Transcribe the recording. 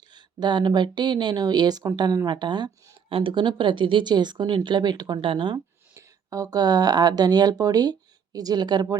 దాన్ని బట్టి నేను వేసుకుంటానన్నమాట. అందుకని ప్రతిదీ చేసుకుని ఇంట్లో పెట్టుకుంటాను. ఒక ధనియాల పొడి, ఈ జీలకర్ర పొడి.